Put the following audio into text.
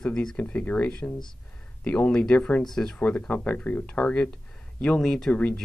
Of these configurations. The only difference is for the CompactRIO target, you'll need to